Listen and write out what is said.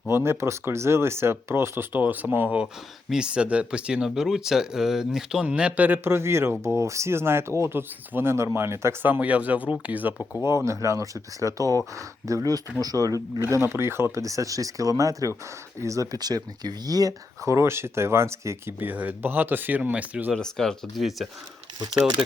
Вони проскользилися просто з того самого місця, де постійно беруться. Ніхто не перепровірив, бо всі знають, о, тут вони нормальні. Так само я взяв руки і запакував, не глянувши після того, дивлюсь, тому що людина проїхала 56 кілометрів із-за підшипників. Є хороші тайванські, які бігають. Багато фірм майстрів зараз скажуть, от дивіться, оце от.